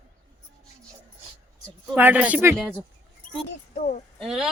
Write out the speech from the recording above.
पांढरा शिपीट.